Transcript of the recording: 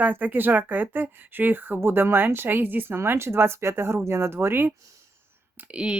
Такі ж ракети, що їх буде менше, а їх дійсно менше, 25 грудня на дворі. І